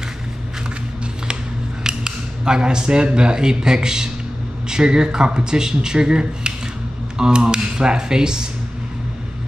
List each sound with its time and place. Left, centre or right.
1.8 s speech: centre